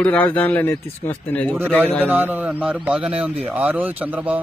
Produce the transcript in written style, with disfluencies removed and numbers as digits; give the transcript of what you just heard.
మూడు రాజధానులు అనేది తీసుకుని వస్తున్నది. మూడు రాజధానులు అన్నారు, బాగానే ఉంది. ఆ రోజు చంద్రబాబు.